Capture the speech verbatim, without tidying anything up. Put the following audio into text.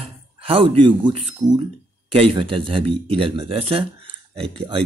How do you go to school؟ كيف تذهبي إلى المدرسة؟ قالت لي I.